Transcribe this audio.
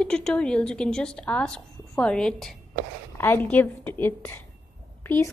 Tutorials, you can just ask for it. I'll give it. Please.